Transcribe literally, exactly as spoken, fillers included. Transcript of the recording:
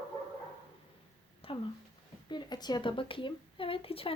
Tamam. Bir açıya da bakayım. Evet, hiç fena.